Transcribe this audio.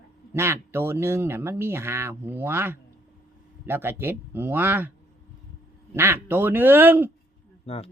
นาคโตหนึ่งน่ะมันมีห้าหัว แล้วก็เจ็ดหัว นาคโตหนึ่ง นาค